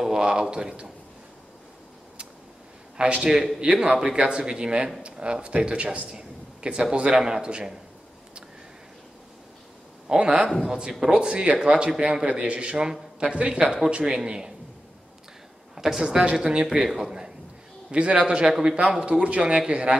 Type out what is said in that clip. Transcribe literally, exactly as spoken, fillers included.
A autoritu. A ešte jednu aplikáciu vidíme v tejto časti, keď sa pozeráme na tú ženu. Ona, hoci procí a klačí priamo pred Ježišom, tak trikrát počuje nie. A tak sa zdá, že je to nepriechodné. Vyzerá to, že akoby Pán Boh tu určil nejaké hranice.